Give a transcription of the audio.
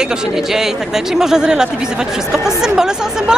Się nie dzieje i tak dalej. Czyli można zrelatywizować wszystko, to symbole są symbolami.